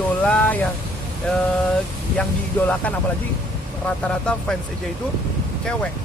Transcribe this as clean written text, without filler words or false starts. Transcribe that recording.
Idola yang diidolakan, apalagi rata-rata fans Eja itu cewek.